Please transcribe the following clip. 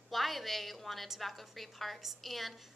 Why they wanted tobacco-free parks, and